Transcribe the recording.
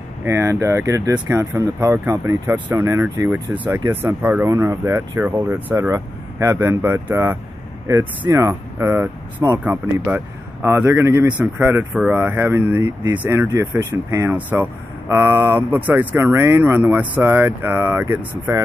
And get a discount from the power company, Touchstone Energy, which is, I guess I'm part owner of that, shareholder, etc. Have been, but it's, you know, a small company, but they're going to give me some credit for having these energy efficient panels. So looks like it's going to rain. We're on the west side, getting some fast.